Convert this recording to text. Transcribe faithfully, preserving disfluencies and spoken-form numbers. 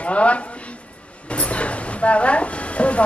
বাবা, ও।